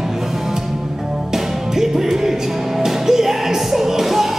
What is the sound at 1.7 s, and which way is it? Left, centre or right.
Music, centre.